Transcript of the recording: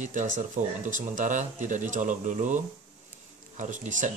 Tail servo. Untuk sementara tidak dicolok dulu, harus di set.